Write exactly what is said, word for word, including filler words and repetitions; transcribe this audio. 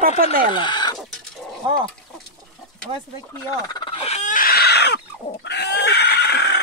Pra panela. Ó. Ó essa daqui, ó.